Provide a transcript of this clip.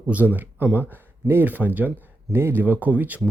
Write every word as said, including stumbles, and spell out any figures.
Uzanır ama ne İrfan Can ne Livakovic.